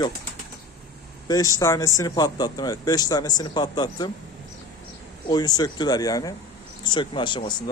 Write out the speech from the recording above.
Yok. 5 tanesini patlattım. Evet, 5 tanesini patlattım. Oyun söktüler yani. Sökme aşamasında.